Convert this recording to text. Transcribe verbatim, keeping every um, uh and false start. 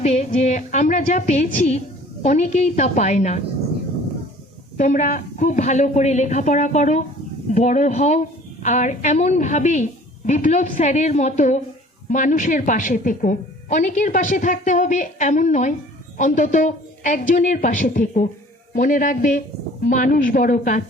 যে আমরা যা পেয়েছি অনেকেই তা পায় না। তোমরা খুব ভালো করে লেখাপড়া করো, বড় হও, আর এমনভাবেই বিপ্লব স্যারের মতো মানুষের পাশে থেকো। অনেকের পাশে থাকতে হবে এমন নয়, অন্তত একজনের পাশে থেকো। মনে রাখবে, মানুষ বড় কাজ।